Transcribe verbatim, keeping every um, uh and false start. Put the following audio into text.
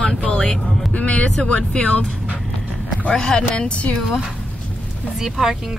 On fully. We made it to Woodfield. We're heading into the parking